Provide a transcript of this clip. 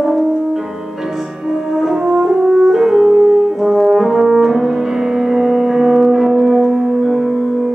(no speech)